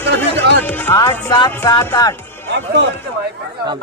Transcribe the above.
8778.